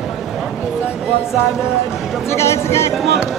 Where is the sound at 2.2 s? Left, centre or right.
Left.